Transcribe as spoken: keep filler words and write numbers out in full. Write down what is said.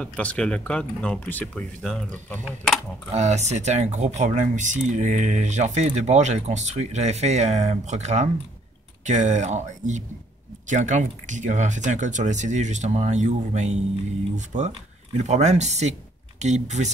Parce que le code non plus, c'est pas évident, là. Parle-moi de ton code. Euh, c'était un gros problème aussi. J'ai- J'en fait de base, j'avais construit, j'avais fait un programme que en- il- qui, quand vous cliquez, vous faites un code sur le C D, justement, il ouvre, mais il ouvre pas. Mais le problème, c'est qu'il pouvait.